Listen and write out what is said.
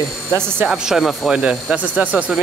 Das ist der Abschäumer, Freunde. Das ist das, was bei mir